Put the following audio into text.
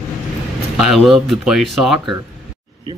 I love to play soccer.